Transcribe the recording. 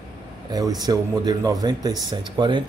Esse é o modelo 9740.